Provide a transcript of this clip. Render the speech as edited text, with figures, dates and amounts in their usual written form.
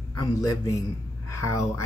I'm living how I